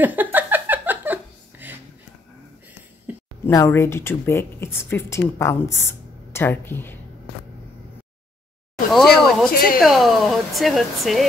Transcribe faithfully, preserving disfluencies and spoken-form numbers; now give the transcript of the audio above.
Now ready to bake. It's fifteen pounds turkey. ও হচ্ছে তো, হচ্ছে হচ্ছে।